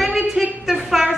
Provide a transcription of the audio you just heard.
Maybe take the flowers.